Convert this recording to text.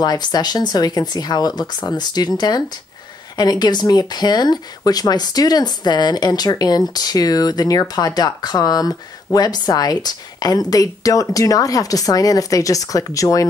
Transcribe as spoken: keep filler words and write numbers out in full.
Live session so we can see how it looks on the student end. And it gives me a pin, which my students then enter into the nearpod dot com website, and they don't do not have to sign in if they just click join.